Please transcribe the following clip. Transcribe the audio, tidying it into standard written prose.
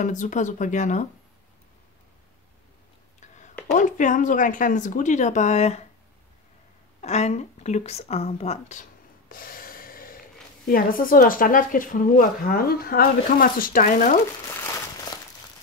Damit super, super gerne. Und wir haben sogar ein kleines Goodie dabei. Ein Glücksarmband. Ja, das ist so das Standardkit von Huacan. Aber wir kommen mal zu Steine.